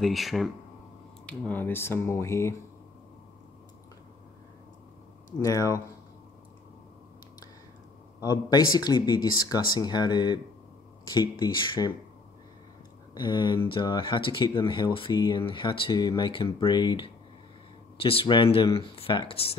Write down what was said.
These shrimp. There's some more here. Now, I'll basically be discussing how to keep these shrimp and how to keep them healthy and how to make them breed. Just random facts.